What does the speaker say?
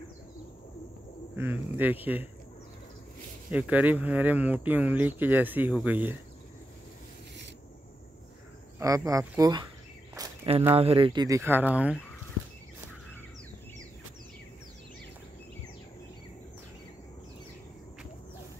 देखिए ये करीब मेरे मोटी उंगली के जैसी हो गई है। अब आपको एना वेराइटी दिखा रहा हूँ।